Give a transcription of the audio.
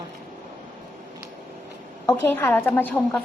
โอเคค่ะ เราจะมาชงกา